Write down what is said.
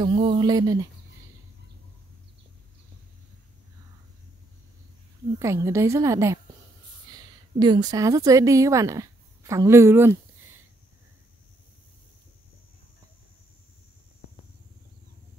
Trồng ngô lên đây này. Cảnh ở đây rất là đẹp. Đường xá rất dễ đi các bạn ạ. Phẳng lừ luôn.